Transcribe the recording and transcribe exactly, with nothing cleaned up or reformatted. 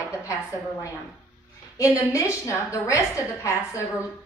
The Passover lamb. In the Mishnah, the rest of the Passover